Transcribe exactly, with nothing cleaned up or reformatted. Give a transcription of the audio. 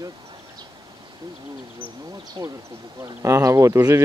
Чуть глубже. Ну вот поверху буквально. Ага, вот, уже.